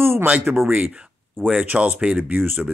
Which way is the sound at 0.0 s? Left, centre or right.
Right.